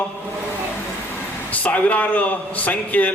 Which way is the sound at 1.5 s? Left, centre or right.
Left.